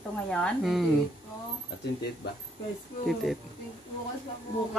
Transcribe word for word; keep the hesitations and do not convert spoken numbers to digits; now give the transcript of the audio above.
Ito ngayon? Hmm. At twenty-eight ba? Titit. Bukas.